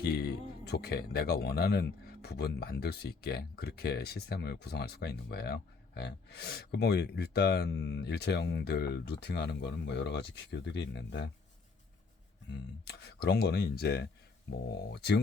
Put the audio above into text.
좋게 내가 원하는 부분 만들 수 있게 그렇게 시스템을 구성할 수가 있는 거예요. 예. 그 뭐 일단 일체형들 루팅하는 거는 뭐 여러 가지 기교들이 있는데 그런 거는 이제 뭐 지금.